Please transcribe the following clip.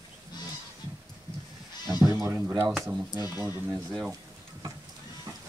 În primul rând vreau să mulțumesc Bunul Dumnezeu.